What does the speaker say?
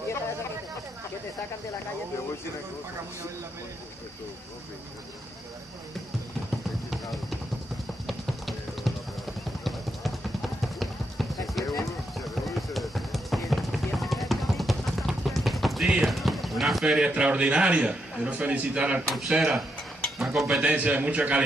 Que te sacan de la calle. Yo voy sin Día, una feria extraordinaria. Quiero felicitar al Club Cera, una competencia de mucha calidad.